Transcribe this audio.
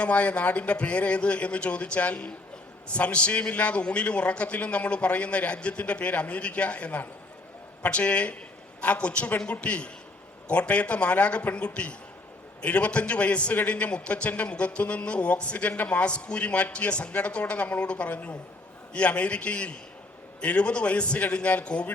നാടിന്റെ പേരേത് എന്ന് ചോദിച്ചാൽ സംശയമില്ലാതെ ഊണിലും ഉറക്കത്തിലും നമ്മൾ പറയുന്ന രാജ്യത്തിന്റെ പേര് അമേരിക്ക എന്നാണ്. പക്ഷേ ആ കൊച്ചു പെൺകുട്ടി, കോട്ടയത്തെ മാലാക പെൺകുട്ടി, 75 വയസ്സ് കഴിഞ്ഞ മുത്തച്ഛന്റെ മുഖത്തുനിന്ന് ഓക്സിജന്റെ മാസ്ക് ഊരി മാറ്റിയ സങ്കടത്തോടെ നമ്മളോട് പറഞ്ഞു, ഈ അമേരിക്കയിൽ 70 വയസ്സ് കഴിഞ്ഞാൽ കോവിഡ്.